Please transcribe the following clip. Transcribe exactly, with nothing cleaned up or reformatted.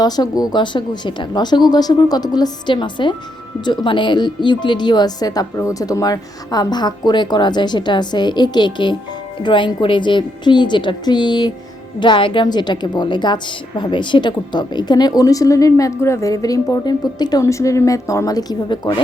লসাগু গসাগু, সেটা লসাগু গসাগুর কতগুলো সিস্টেম আছে, মানে ইউক্লিডীয় আছে, তারপরে হচ্ছে তোমার ভাগ করে করা যায় সেটা আছে, একে একে ড্রয়িং করে যে ট্রি, যেটা ট্রি ডায়াগ্রাম যেটাকে বলে গাছভাবে, সেটা করতে হবে। এখানে অনুশীলনের ম্যাথগুলো very very important. প্রত্যেকটা অনুশীলনের ম্যাথ নর্মালি কীভাবে করে।